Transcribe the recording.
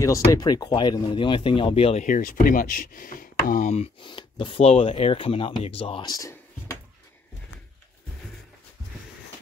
It'll stay pretty quiet in there. The only thing you'll be able to hear is pretty much the flow of the air coming out in the exhaust.